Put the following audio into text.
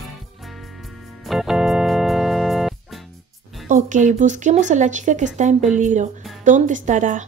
Ok, busquemos a la chica que está en peligro. ¿Dónde estará?